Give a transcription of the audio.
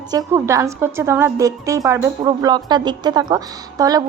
খুব ডান্স করছে, তোমরা দেখতেই পারবে। পুরো ব্লগটা দেখতে থাকো তাহলে।